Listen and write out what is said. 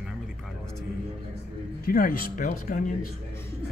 I'm really proud of this team. Do you know how you spell Scunions?